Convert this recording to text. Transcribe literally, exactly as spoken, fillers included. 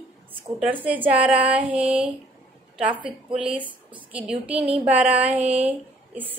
Scooter से जा रहा है। ट्रैफिक पुलिस उसकी ड्यूटी निभा रहा है। इस।